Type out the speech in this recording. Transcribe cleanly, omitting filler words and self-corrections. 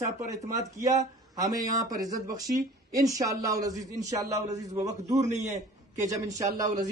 साहब पर एतमाद किया, हमें यहाँ पर इज्जत बख्शी। इंशाअल्लाह अजीज, इंशाअल्लाह अजीज, वो वक्त दूर नहीं है कि जब इंशाअल्लाह।